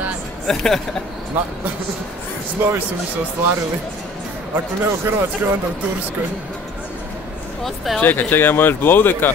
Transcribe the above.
Snovi su mi se ostvarili. Ako ne u Hrvatskoj, onda u Turskoj. Ostaje. Čekaj, čekaj, imamo još blowdeka.